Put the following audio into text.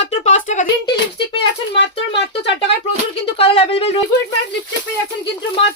মাত্র 5 টাকা। তিনটি লিপস্টিক পেয়ে যাচ্ছেন মাত্র মাত্র 4 টাকায়। প্রচুর কিন্তু colour available. Liquid mat lipstick পেয়ে যাচ্ছেন কিন্তু মাত্র।